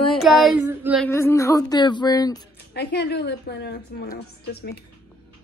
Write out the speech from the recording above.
Guys, like, there's no difference. I can't do a lip liner on someone else, just me.